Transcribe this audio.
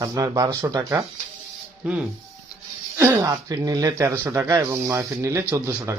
আপনার 1200 টাকা। 8 ফিট নিলে 1300 টাকা এবং 9 ফিট নিলে 1400 টাকা।